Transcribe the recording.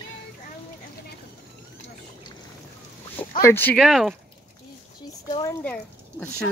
Where'd she go? She's still in there.